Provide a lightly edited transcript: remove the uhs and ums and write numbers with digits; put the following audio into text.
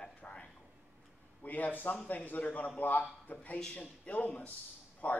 Triangle. We have some things that are going to block the patient illness part.